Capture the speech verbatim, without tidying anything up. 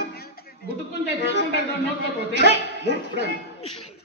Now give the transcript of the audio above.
గుట్టుకుంటే తీసుకుంటారు నోట్లో పోతే. మూర్ఖుడా.